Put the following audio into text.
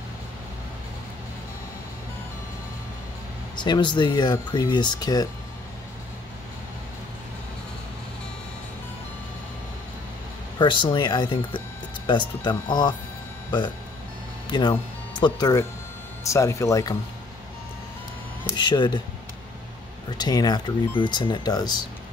Same as the previous kit. Personally, I think that it's best with them off, but, you know, flip through it, decide if you like them. It should retain after reboots, and it does.